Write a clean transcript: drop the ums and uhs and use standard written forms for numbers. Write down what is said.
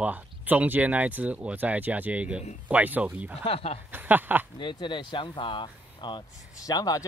中间那一只，我再嫁接一个怪兽枇杷。你这个想法啊，想法就。